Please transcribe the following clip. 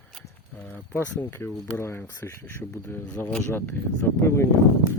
пасинки, убираємо все, що буде заважати запиленню.